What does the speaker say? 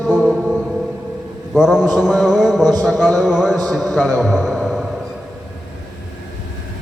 গরম সময় হয়, বর্ষাকালেও হয়, শীতকালেও হয়।